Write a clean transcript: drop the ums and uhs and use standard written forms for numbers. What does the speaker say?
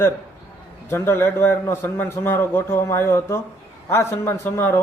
General એડવાયરનો સન્માન સમારોહ ગોઠવવામાં આવ્યો હતો. આ સન્માન સમારોહ.